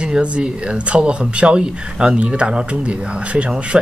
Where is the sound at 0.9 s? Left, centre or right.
Right.